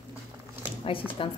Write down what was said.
Ahí sí están.